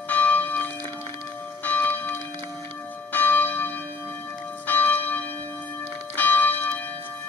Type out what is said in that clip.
(no speech)